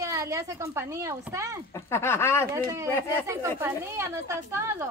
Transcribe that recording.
Le hace compañía a usted. Le hacen compañía, no está solo.